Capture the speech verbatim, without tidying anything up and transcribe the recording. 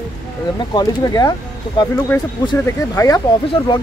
जब मैं कॉलेज में गया तो काफ़ी लोग मेरे से पूछ रहे थे कि भाई आप ऑफिस और व्लॉगिंग।